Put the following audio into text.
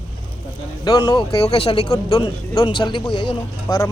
Doon, oh, kayo sa likod, doon, Saldi Boy, ayun oh, para.